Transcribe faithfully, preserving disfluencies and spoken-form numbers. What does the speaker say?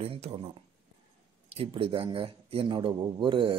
அப்படின்னு தோணும். இப்படி தாங்க என்னோட ஒவ்வொரு.